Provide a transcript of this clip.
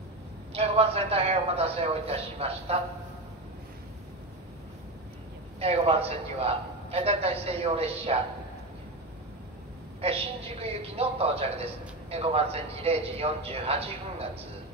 5番線大変お待たせをいたしました。5番線には大西洋列車新宿行きの到着です。5番線に0時48分発。